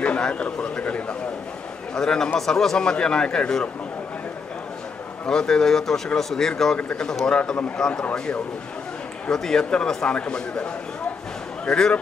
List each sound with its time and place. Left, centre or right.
0.0 s a man's voice: left
5.2 s a man's voice: centre
6.8 s a man's voice: left
9.3 s a man's voice: centre